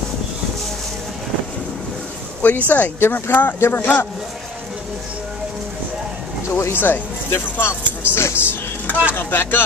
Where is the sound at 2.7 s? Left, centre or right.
Left.